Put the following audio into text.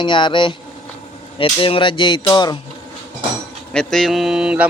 Nangyari. Ito yung radiator. Ito yung